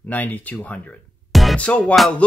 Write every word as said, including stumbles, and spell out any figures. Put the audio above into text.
ninety-two hundred. And so while